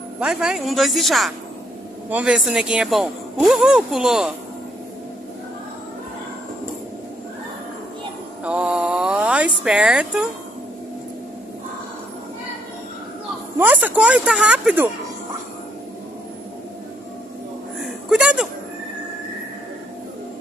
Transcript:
Vai, vai. 1, 2 e já. Vamos ver se o neguinho é bom. Uhul, pulou. Ó, esperto. Nossa, corre, tá rápido. Cuidado.